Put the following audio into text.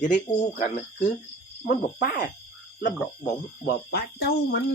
จะได้อู้กั๋นนะ คือมันบ่ปะ แล้วบ่ปะเจ้ามัน